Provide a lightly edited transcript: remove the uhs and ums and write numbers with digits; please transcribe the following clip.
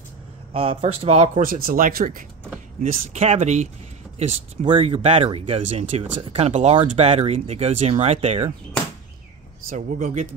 First of all, of course, it's electric, and this cavity is where your battery goes into. It's kind of a large battery that goes in right there. So we'll go get the